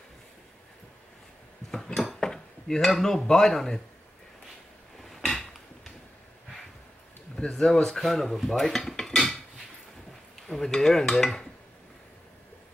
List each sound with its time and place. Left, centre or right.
1.7 s dishes: centre
2.9 s speech: centre
5.1 s drawer open or close: centre
7.3 s speech: centre
8.0 s speech: centre
8.6 s cutlery: centre
10.4 s stir: centre